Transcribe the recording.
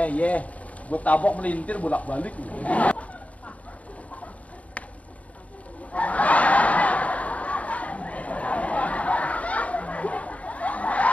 Ye. Gue tabok melintir bolak-balik.